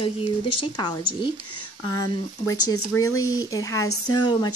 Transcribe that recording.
You the Shakeology, which is really, it has so much